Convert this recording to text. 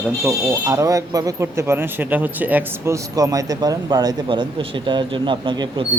তো ও আরও একভাবে করতে পারেন, সেটা হচ্ছে এক্সপোজ কমাইতে পারেন, বাড়াইতে পারেন। তো সেটার জন্য আপনাকে প্রতি